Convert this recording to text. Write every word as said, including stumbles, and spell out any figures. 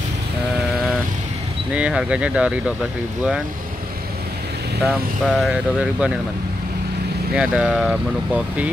Uh, ini harganya dari dua belas ribuan sampai dua belas ribuan ya teman. Ini ada menu kopi.